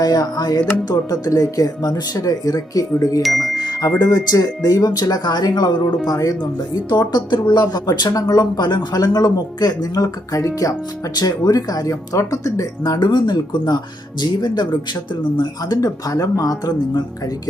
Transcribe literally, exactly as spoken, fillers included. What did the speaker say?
ആ ഏദൻ തോട്ടത്തിലേക്ക് മനുഷ്യരെ ഇറക്കി വിടുകയാണ്. അവിടെ വെച്ച് ദൈവം ചില കാര്യങ്ങൾ അവരോട് പറയുന്നുണ്ട്. ഈ തോട്ടത്തിലുള്ള ഭക്ഷണങ്ങളും ഫല ഫലങ്ങളുമൊക്കെ നിങ്ങൾക്ക് കഴിക്കാം, പക്ഷേ ഒരു കാര്യം, തോട്ടത്തിന്റെ നടുവിൽ നിൽക്കുന്ന ജീവന്റെ വൃക്ഷത്തിൽ നിന്ന് അതിന്റെ ഫലം മാത്രം നിങ്ങൾ കഴിക്കരുത്.